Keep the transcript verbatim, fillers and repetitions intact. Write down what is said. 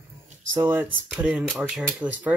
So let's put in Archer Hercules first.